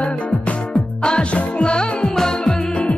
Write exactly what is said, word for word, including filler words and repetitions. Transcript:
Aşıklan.